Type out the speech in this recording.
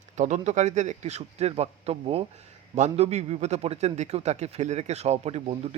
তদন্তকারীদের একটি সূত্রের বক্তব্য, বান্ধবী বিপদে পড়েছেন দেখেও তাকে ফেলে রেখে সহপাঠী বন্ধুটি।